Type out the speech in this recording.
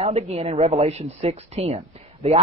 Again in Revelation 6:10. The